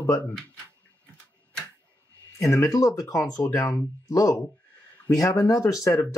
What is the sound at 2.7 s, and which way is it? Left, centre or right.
Speech, left.